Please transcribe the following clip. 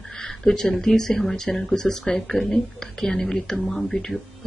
तो जल्दी से हमारे चैनल को सब्सक्राइब कर लें ताकि आने वाली तमाम वीडियो।